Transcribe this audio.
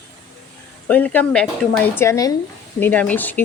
Welcome back to my channel নিরামিষ।